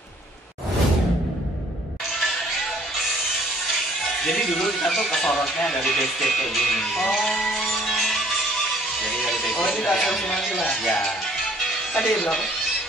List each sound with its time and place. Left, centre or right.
4.0 s speech: centre
7.8 s music: centre
9.4 s music: left
9.7 s speech: centre